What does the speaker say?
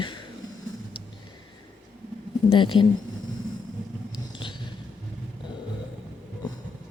দেখেন।